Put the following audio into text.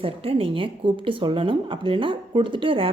நீங்கள் கூப்பிட்டு சொல்லணும். அப்படி இல்லைன்னா கொடுத்துட்டு.